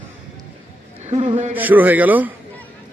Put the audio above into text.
শুরু হয়ে গেল।